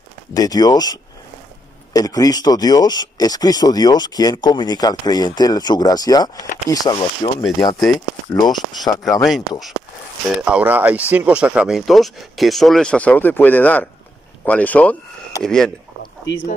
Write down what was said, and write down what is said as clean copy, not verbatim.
De Dios, el Cristo Dios, es Cristo Dios quien comunica al creyente su gracia y salvación mediante los sacramentos. Ahora hay 5 sacramentos que solo el sacerdote puede dar. ¿Cuáles son? Bien. Bautismo.